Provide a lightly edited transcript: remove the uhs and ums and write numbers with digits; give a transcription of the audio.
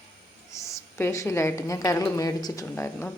സ്പെഷ്യലായിട്ട് ഞാൻ കരൾ മേടിച്ചിട്ടുണ്ടായിരുന്നു.